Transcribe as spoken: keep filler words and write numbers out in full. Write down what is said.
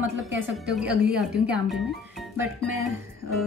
मतलब कह सकते हो कि अगली आती हूँ कैमरे में, बट मैं।